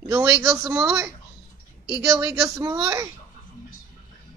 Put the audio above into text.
You gonna wiggle some more? You gonna wiggle some more?